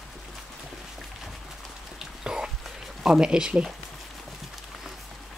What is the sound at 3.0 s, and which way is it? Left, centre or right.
Speech, centre.